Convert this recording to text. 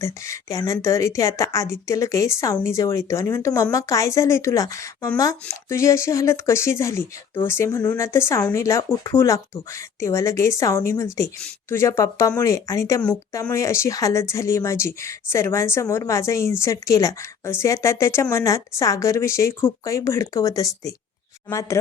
त्यानंतर इथे आता आदित्य लगेच सावनीजवळ येतो आणि म्हणतो, मम्मा काय झालंय तुला? मम्मा तुझी अशी हालत कशी झाली? तो असे म्हणून आता सावनीला उठवू लागतो. तेव्हा लगेच सावनी म्हणते, तुझ्या पप्पामुळे आणि त्या मुक्तामुळे अशी हालत झाली आहे माझी, सर्वांसमोर माझा इन्सल्ट केला. असे आता त्याच्या मनात सागरविषयी खूप काही भडकवत असते. मात्र.